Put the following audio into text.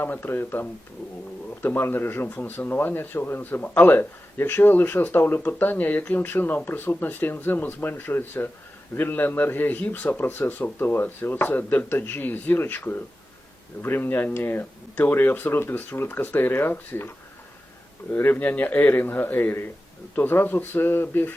Параметри, там, оптимальний режим функціонування цього ензиму. Але якщо я лише ставлю питання, яким чином в присутності ензиму зменшується вільна енергія Гібса процесу активації, оце дельта G зірочкою в рівнянні теорії абсолютних швидкостей реакції, рівняння Ейрінга Ейрі, то зразу це біофізика.